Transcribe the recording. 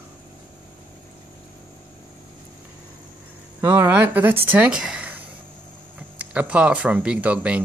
Alright, but that's the tank. Apart from Bigdog being